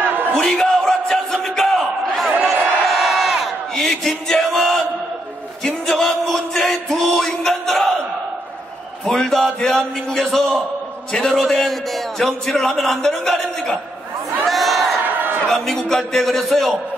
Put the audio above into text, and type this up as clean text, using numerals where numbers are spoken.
우리가 옳았지 않습니까? 이 김재영은, 김정은, 문재인 두 인간들은 둘 다 대한민국에서 제대로 된 정치를 하면 안 되는 거 아닙니까? 제가 미국 갈 때 그랬어요.